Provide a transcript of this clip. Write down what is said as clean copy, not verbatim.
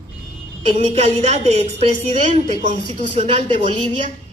En mi calidad de expresidente constitucional de Bolivia,